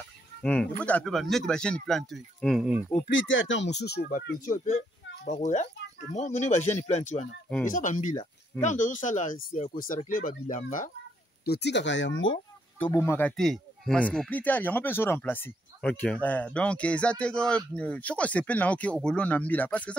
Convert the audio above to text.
Ebotaka mpe neti bajeune plante oyo. Au plus tard, ntango mosusu bapeti oyo mpe bakoya, omoni bajeune plante wana eza bambila. Ntango tozosala kosarcler babilanga, totikaka yango, tobomaka te, parce que au plus tard yango mpe ezoremplace. Donc eza te soki osepeli na yo ke okolona mbila, parce que.